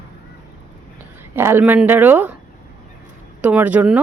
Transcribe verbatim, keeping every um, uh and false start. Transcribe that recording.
অ্যালমন্ডারও তোমার জন্য।